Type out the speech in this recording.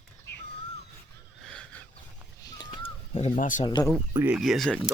মাশালটাও উড়ে গিয়েছে একদম।